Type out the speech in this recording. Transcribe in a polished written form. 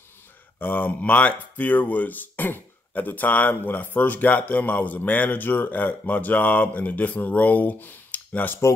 My fear was at the time when I first got them, I was a manager at my job in a different role. And I spoke